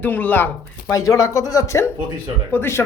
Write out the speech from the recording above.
একদম লাল। ভাই জোড়া কত যাচ্ছেন? 2500 টাকা। 2500।